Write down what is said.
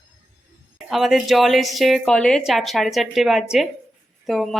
আমাদের জল এসছে কলে, 4, 4:30 বাজছে। তো।